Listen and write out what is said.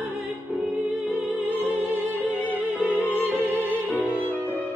Here.